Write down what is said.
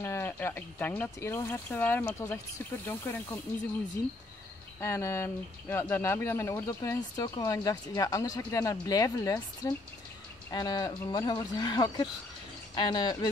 Ja, ik denk dat het edelherten waren, maar het was echt super donker en ik kon het niet zo goed zien. En ja, daarna heb ik daar mijn oordoppen in gestoken, want ik dacht, ja, anders ga ik daar naar blijven luisteren. En vanmorgen worden we wakker. En we